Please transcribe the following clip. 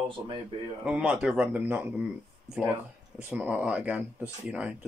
Or maybe. We might do a random Nottingham vlog or something like that again. Just, you know, just.